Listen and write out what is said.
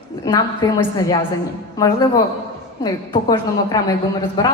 Нам кимось нав'язані. Можливо, ну, по кожному окремо, якби ми розбирали.